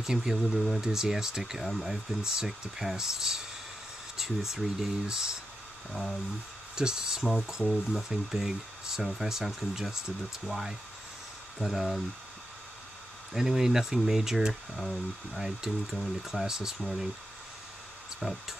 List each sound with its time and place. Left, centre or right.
0.0 s speech: centre
6.7 s speech: centre
13.3 s speech: centre
15.4 s speech: centre
18.2 s speech: centre